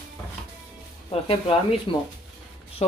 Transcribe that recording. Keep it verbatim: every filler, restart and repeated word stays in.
Por ejemplo, ahora mismo.